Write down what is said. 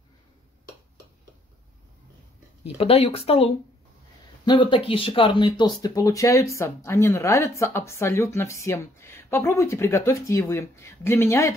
И подаю к столу. Ну и вот такие шикарные тосты получаются. Они нравятся абсолютно всем. Попробуйте, приготовьте и вы. Для меня это